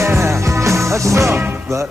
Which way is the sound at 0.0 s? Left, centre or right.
Right.